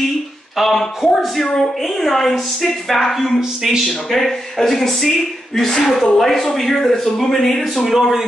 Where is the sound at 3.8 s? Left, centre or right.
Centre.